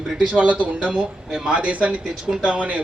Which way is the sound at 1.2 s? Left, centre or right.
Centre.